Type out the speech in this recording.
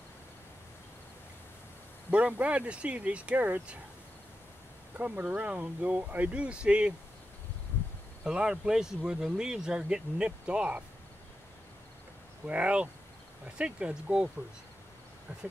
But I'm glad to see these carrots coming around, though I do see a lot of places where the leaves are getting nipped off. Well, I think that's gophers.